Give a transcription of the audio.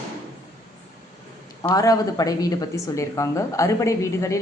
ஆறாவது படை வீடு பற்றி சொல்லியிருக்காங்க. அறுபடை வீடுகளில்.